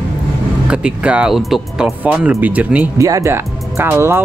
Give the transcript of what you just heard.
Ketika untuk telepon lebih jernih, dia ada. Kalau